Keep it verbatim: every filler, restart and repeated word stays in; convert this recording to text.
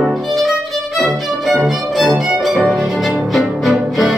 (no speech)